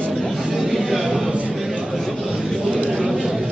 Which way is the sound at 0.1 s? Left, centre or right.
Centre.